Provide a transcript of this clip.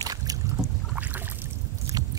(no speech)